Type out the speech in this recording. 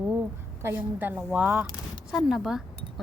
Kayong dalawa. Saan na ba?